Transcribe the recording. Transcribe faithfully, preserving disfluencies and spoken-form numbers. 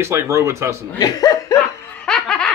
Like Robitussin.